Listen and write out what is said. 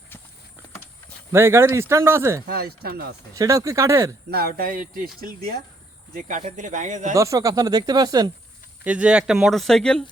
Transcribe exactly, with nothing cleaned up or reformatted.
ভাই, এই গাড়ির স্ট্যান্ডও আছে? হ্যাঁ, স্ট্যান্ড আছে। সেটাও কি কাঠের? না, ওটা একটু স্টিল দিয়া, যে কাঠের দিলে ভেঙে যায়। দর্শক, আপনারা দেখতে পাচ্ছেন এই যে একটা মোটর সাইকেল।